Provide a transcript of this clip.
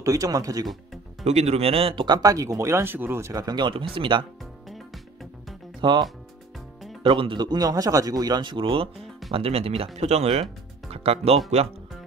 또 이쪽만 켜지고 여기 누르면은 또 깜빡이고 뭐 이런 식으로 제가 변경을 좀 했습니다. 그래서 여러분들도 응용하셔가지고 이런 식으로 만들면 됩니다. 표정을 각각 넣었고요.